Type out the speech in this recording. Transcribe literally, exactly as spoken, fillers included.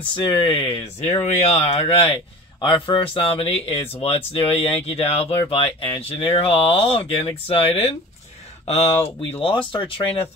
Series. Here we are. All right. Our first nominee is What's New at Yankee Dabbler by Engineer Hall. I'm getting excited. Uh, we lost our train of